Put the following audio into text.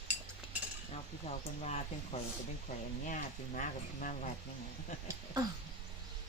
เอาผู้เฒ่าคนว่าเป็นข่อยก็เป็นข่อยอันเนี้ยเป็นม้ากับมาวัดนี่ไง